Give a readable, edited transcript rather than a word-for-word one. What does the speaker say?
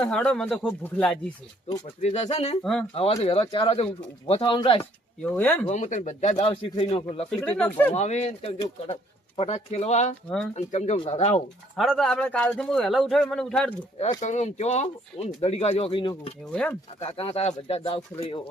હાડો, મને તો ખૂબ ભૂખ લાગી છે. તું ભત્રીજા છે ને, હા. હવા તો વહેલો 4 વાગે ઊભો થવાનું રાખ. એવું એમ? તો હું તને બધા દાવ શીખડી નાખું. લકડી કેમ શીખડી નાખશે? ભમાવે ને કેમ જો પટાક ખેલવા અને કેમ જેમ લડાવો. હાડો, તો આપણે કાલથી હું વહેલા ઉઠાવી, મને ઉઠાડજો. એ તને આમ ચો હું દડીકા જેવો કહી નાખું. એવું એમ? આ કાકા તારા બધા દાવ ખેલી.